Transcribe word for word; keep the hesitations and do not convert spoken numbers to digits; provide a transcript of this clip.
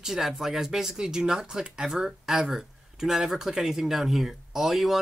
AdFly, guys. Basically, do not click ever, ever. Do not ever click anything down here. All you want